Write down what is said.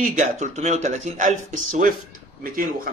330 ألف، السويفت.